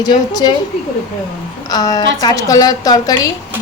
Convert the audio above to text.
এই যে হচ্ছে কাঁচকলার তরকারি।